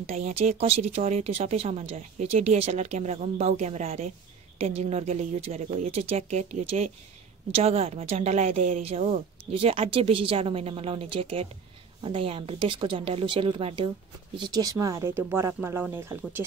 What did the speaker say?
अन्त यहाँ चाहिँ कसरी चढ्यो त्यो सबै सामान छ। यो चाहिँ DSLR क्यामेराको पनि बाउ क्यामेरा अरे, तेन्जिङ नोर्गेले युज गरेको। यो चाहिँ ज्याकेट, यो चाहिँ जग्गाहरूमा झन्डा लगाइदिएको रहेछ हो। यो चाहिँ अझै बेसी जाडो महिनामा लाउने ज्याकेट। अन्त यहाँ हाम्रो देशको झन्डा लु सेल्युट मारिदियो। यो चाहिँ चस्मा अरे, त्यो बरफमा लाउने खालको।